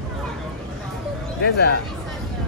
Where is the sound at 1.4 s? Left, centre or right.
Left.